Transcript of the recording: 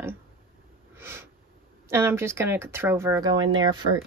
And I'm just going to throw Virgo in there for